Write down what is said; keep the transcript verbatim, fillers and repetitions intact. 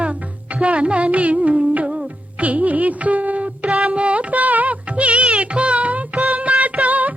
కననిందు ఈ సూత్రముతో ఈ కుంకుమతో.